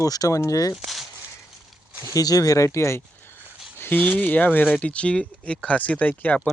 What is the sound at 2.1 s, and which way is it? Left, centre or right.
Speech, left.